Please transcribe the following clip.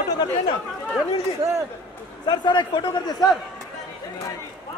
Photo करते ना रणवीर जी, sir sir एक फोटो करते सर।